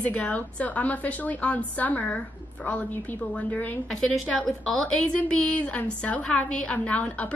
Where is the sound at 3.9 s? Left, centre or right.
Centre.